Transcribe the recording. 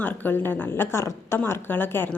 മാർക്കുകളുണ്ടായിരുന്നു. നല്ല കറുത്ത മാർക്കുകളൊക്കെ ആയിരുന്നു.